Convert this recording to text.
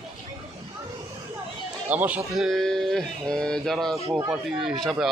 আমার সাথে যারা সহপাঠী হিসাবে।